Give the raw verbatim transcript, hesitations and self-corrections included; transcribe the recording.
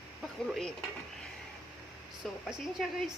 Pakuluin. So, pasensya guys.